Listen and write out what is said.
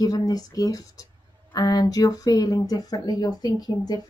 Given this gift, and you're feeling differently, you're thinking differently.